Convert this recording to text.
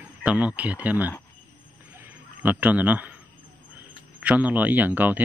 Tau noj kiag thiab mas. Los rau ntawm no, tsob no los ib yam nkaus thiab.